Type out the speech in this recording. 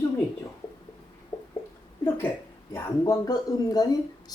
종류 있죠. 이렇게 양관과 음관이.